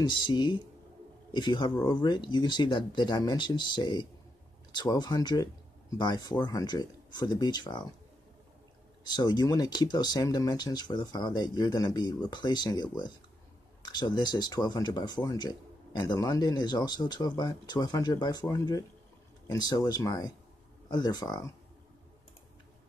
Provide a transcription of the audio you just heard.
Can see, if you hover over it, you can see that the dimensions say 1200 by 400 for the beach file. So you want to keep those same dimensions for the file that you're going to be replacing it with. So this is 1200 by 400, and the London is also 1200 by 400, and so is my other file.